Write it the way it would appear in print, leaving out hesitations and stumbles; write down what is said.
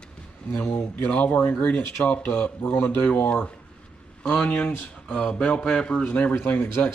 And then we'll get all of our ingredients chopped up. We're going to do our onions, bell peppers, and everything the exact